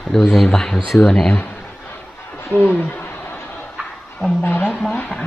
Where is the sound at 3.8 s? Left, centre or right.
Centre.